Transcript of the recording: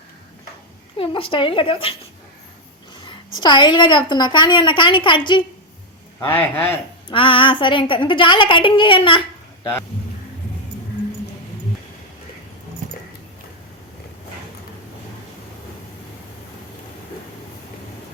ఏమో స్టైల్గా చెప్తా, స్టైల్గా చెప్తున్నా. కానీ అన్న, కానీ కట్ చేయి. Hi hi. సరే, ఇంకా ఇంకా చాలా కటింగ్ చేయన్నా.